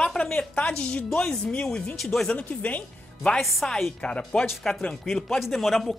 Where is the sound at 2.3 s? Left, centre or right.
Left.